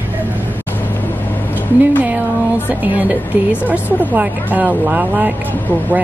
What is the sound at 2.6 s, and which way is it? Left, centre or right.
Speech, right.